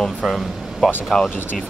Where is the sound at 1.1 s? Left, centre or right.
Centre.